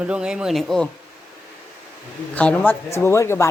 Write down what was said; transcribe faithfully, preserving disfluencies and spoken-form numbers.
ลุงไอ้มือนี่โอ้ ข่าวน้ำมัดสิบเบิร์ดกับบาท.